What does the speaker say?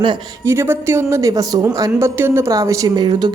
21 ദിവസവും 51 പ്രാവശ്യം എഴുതുക.